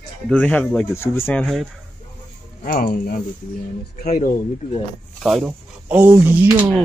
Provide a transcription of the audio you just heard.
Does he have like the Super Saiyan head? I don't remember, to be honest. Kaido, look at that. Kaido? Oh, yo!